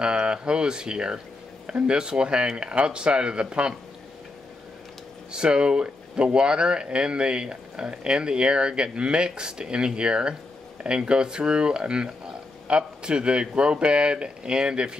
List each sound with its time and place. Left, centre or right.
0.0 s speech: right
5.3 s speech: right